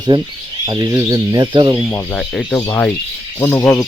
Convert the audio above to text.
আর এটা যে ন্যাচারাল মজা, এটা ভাই কোনোভাবে।